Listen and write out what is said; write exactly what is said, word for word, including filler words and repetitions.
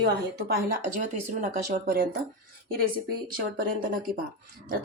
आहे तो पाहायला अजिबात विसरू नका शेवटपर्यंत. ही रेसिपी शेवटपर्यंत नक्की पहा. तर.